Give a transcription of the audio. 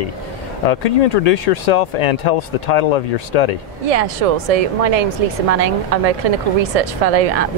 Could you introduce yourself and tell us the title of your study? Yeah, sure. So my name's Lisa Manning. I'm a clinical research fellow at the